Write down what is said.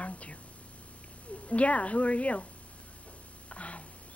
Aren't you? Yeah, who are you?